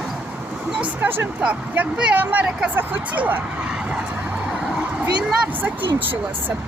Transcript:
Ну, скажімо так, якби Америка захотіла, війна б закінчилася.